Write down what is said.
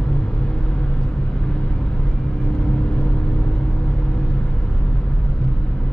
(no speech)